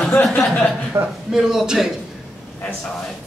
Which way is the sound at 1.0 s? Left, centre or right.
Right.